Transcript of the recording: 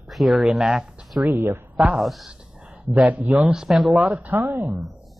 Here in Act 3 of Faust that Jung spent a lot of time.